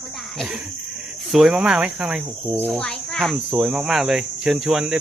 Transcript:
ได้ สวยมากๆไหมข้างในโอ้โห สวยค่ะ ถ้ำสวยมากๆเลย เชิญชวน